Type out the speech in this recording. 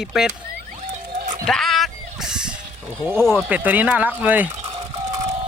เป็ด ดัก โอ้โห เป็ดตัวนี้น่ารักเลย